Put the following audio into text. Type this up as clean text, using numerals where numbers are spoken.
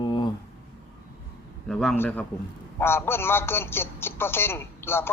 ระวังด้วยครับผม เบิ้ลมาเกิน 70% แล้ว